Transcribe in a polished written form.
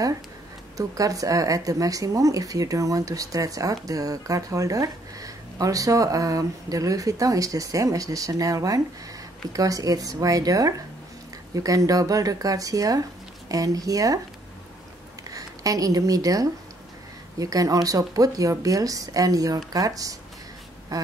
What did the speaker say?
Two cards at the maximum if you don't want to stretch out the card holder. Also, the Louis Vuitton is the same as the Chanel one because it's wider. You can double the cards here and here, and in the middle you can also put your bills and your cards.